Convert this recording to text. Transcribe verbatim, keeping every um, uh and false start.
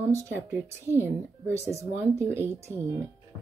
Psalms chapter ten, verses one through eighteen.